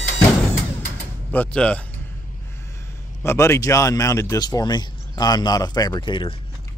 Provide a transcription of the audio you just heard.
But my buddy John mounted this for me. I'm not a fabricator.